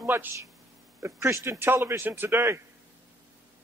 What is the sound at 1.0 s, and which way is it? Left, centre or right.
A man's voice, right.